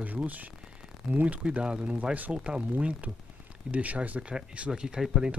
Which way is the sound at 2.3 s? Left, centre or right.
Centre.